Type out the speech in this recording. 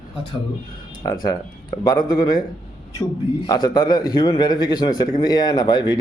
18। আচ্ছা, 12 দুগুণে 24। আচ্ছা, তাহলে হিউম্যান ভেরিফিকেশন হয়েছে, এটা কিন্তু এআই না ভাই।